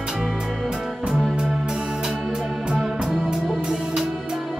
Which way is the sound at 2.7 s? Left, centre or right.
Centre.